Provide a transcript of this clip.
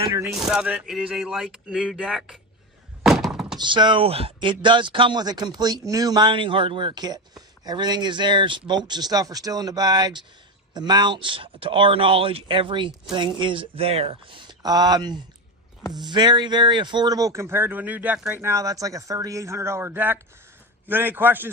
Underneath of it, it is a like new deck. So it does come with a complete new mounting hardware kit. Everything is there. Bolts and stuff are still in the bags. The mounts, to our knowledge, everything is there. Very, very affordable compared to a new deck right now. That's like a $3,800 deck. You got any questions?